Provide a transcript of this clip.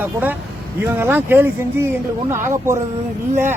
கூட இவங்கெல்லாம் கேலி செஞ்சு எங்களுக்கு ஒன்றும் ஆக போறது இல்லை.